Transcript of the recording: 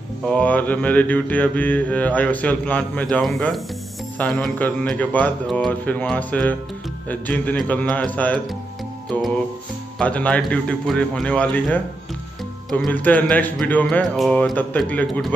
और मेरी ड्यूटी अभी IOCL plant में जाऊंगा साइन ऑन करने के बाद, और फिर वहाँ से जींद निकलना है शायद। तो आज नाइट ड्यूटी पूरी होने वाली है। तो मिलते हैं नेक्स्ट वीडियो में, और तब तक के लिए गुड बाय।